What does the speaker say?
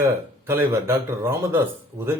தலைவர் டாக்டர் ராமதாஸ் உதவி.